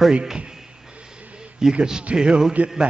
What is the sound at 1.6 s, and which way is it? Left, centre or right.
Music, centre.